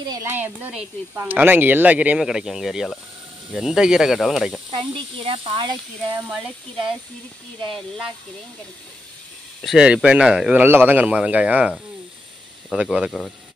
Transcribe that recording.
கீரையெல்லாம் எவ்வளோ ரேட் விற்பாங்க? ஆனால் இங்கே எல்லா கீரையுமே கிடைக்கும். எங்கள் ஏரியாவில் எந்த கீரை கேட்டாலும் கிடைக்கும். தண்டுக்கீரை, பாலக்கீரை, முளைக்கீரை, சிறுகீரை, எல்லா கீரையும் கிடைக்கும். சரி, இப்போ என்ன இது நல்லா வதங்கணுமா வெங்காயம்? வதக்கு வதக்கு வதக்கு.